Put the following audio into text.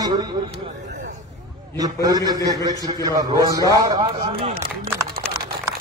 یِم پٔرمٕتۍ لیکھمٕتۍ چھِ تِمن روزگار۔